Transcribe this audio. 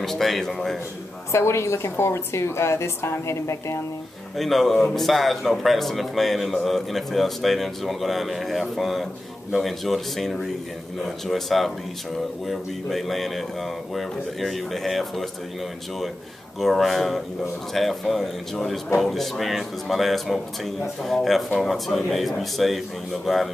Stays in Miami. So what are you looking forward to this time heading back down there? You know, besides, you know, practicing and playing in the NFL stadium, just want to go down there and have fun, you know, enjoy the scenery and, you know, enjoy South Beach or wherever we may land at, wherever the area they have for us to, you know, enjoy, go around, you know, just have fun, enjoy this bowl experience. It's my last one with the team, have fun with my teammates, be safe, and, you know, go out and